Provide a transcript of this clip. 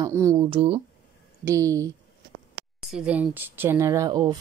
Nwodo, the President General of